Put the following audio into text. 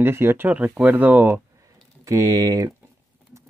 2018. Recuerdo que